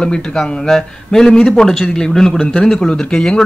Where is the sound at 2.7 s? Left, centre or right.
Left.